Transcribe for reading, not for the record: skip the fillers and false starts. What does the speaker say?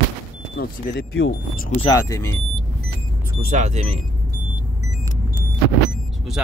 Non si vede più, scusatemi, scusatemi.